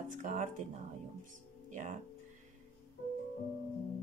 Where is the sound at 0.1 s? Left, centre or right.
Right.